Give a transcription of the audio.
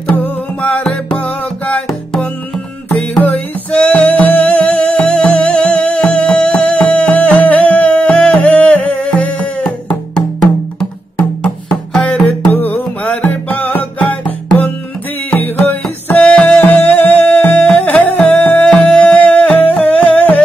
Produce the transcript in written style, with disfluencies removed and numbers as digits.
তোমার বগায় বন্দি হইছে। হায়রে তোমার বাগায় বন্দি হইছে।